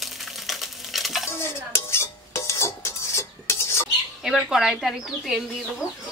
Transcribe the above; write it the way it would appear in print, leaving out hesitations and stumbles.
এবার কড়াইতে আর একটু তেল দিয়ে দেবো।